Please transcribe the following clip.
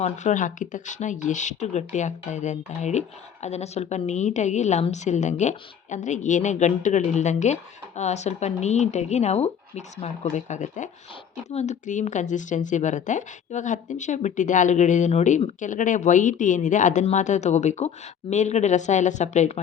Cornflour ಹಾಕಿದ ತಕ್ಷಣ ಎಷ್ಟು ಗಟ್ಟಿ ಆಗ್ತಾಯಿದೆ ಅಂತ ಹೇಳಿ ಅದನ್ನು ಸ್ವಲ್ಪ ನೀಟಾಗಿ ಲಂಪ್ಸ್ ಇಲ್ದಂಗೆ, ಅಂದರೆ ಏನೇ ಗಂಟುಗಳಿಲ್ದಂಗೆ ಸ್ವಲ್ಪ ನೀಟಾಗಿ ನಾವು ಮಿಕ್ಸ್ ಮಾಡ್ಕೋಬೇಕಾಗತ್ತೆ. ಇದು ಒಂದು ಕ್ರೀಮ್ ಕನ್ಸಿಸ್ಟೆನ್ಸಿ ಬರುತ್ತೆ. ಇವಾಗ 10 ನಿಮಿಷ ಬಿಟ್ಟಿದೆ ಆಲೂಗಡ್ಡೆ ನೋಡಿ, ಕೆಳಗಡೆ ವೈಟ್ ಏನಿದೆ ಅದನ್ನು ಮಾತ್ರ ತೊಗೋಬೇಕು, ಮೇಲ್ಗಡೆ ರಸ ಎಲ್ಲ ಸಪ್ರೇಟ್.